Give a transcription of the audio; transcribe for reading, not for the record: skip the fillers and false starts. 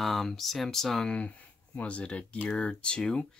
Samsung, was it a Gear 2?